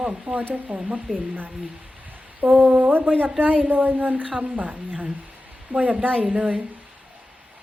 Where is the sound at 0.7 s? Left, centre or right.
Right.